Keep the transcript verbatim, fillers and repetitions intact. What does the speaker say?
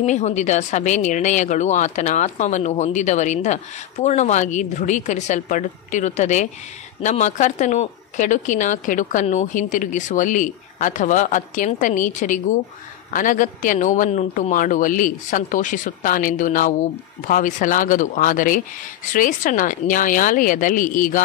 ಹೊಂದಿದ ಸಭೆ ನಿರ್ಣಯಗಳು ಆತನ ಆತ್ಮವನ್ನು ಹೊಂದಿದವರಿಂದ ಪೂರ್ಣವಾಗಿ ದೃಢೀಕರಿಸಲ್ಪಟ್ಟಿರುತ್ತದೆ. ನಮ್ಮ ಕರ್ತನು ಕೆಡುಕಿನ ಕೆಡುಕನ್ನು ಹಿಂತಿರುಗಿಸುವಲ್ಲಿ ಅಥವಾ ಅತ್ಯಂತ ನೀಚರಿಗೂ ಅನಗತ್ಯ ನೋವನ್ನುಂಟು ಮಾಡುವಲ್ಲಿ ಸಂತೋಷಿಸುತ್ತಾನೆಂದು ನಾವು ಭಾವಿಸಲಾಗದು. ಆದರೆ ಶ್ರೇಷ್ಠ ನ್ಯಾಯಾಲಯದಲ್ಲಿ ಈಗ.